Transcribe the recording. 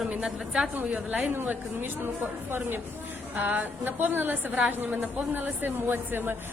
На 20-му ювілейному економічному форумі наповнилася враженнями, наповнилася емоціями.